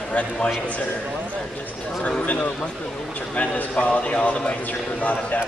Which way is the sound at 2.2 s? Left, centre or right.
Left.